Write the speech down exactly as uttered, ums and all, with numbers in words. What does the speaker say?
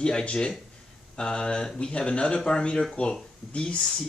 D I J. Uh, we have another parameter called D C.